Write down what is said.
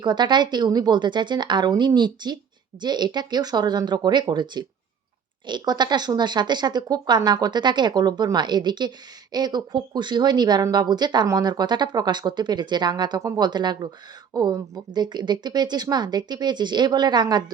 কথাটাই উনি বলতে চাইছেন, আর উনি নিশ্চিত যে এটা কেউ ষড়যন্ত্র করে করেছে। এই কথাটা শোনার সাথে সাথে খুব কান্না করতে থাকে একলব্যর মা। এদিকে খুব খুশি হয় নিবারণবাবু যে তার মনের কথাটা প্রকাশ করতে পেরেছে। রাঙ্গা তখন বলতে লাগলো, ও দেখতে পেয়েছিস মা, দেখতে পেয়েছিস? এই বলে রাঙ্গা।